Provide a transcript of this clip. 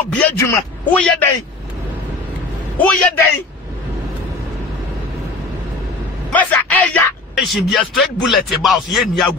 Obi adwuma woyɛ dɛn? Woyɛ dɛn? Masa ɛya bia straight bullet ba so yɛ nni agorɔ.